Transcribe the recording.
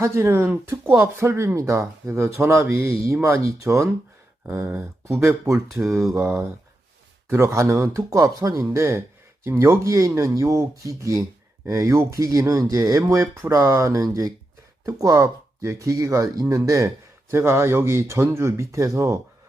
사진은 특고압 설비입니다. 그래서 전압이 22,900V가 들어가는 특고압 선인데, 지금 여기에 있는 요 기기, 요 기기는 이제 MOF라는 이제 특고압 기기가 있는데, 제가 여기 전주 밑에서